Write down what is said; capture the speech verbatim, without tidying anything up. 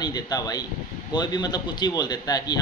नहीं देता भाई। कोई भी मतलब कुछ ही बोल देता है कि।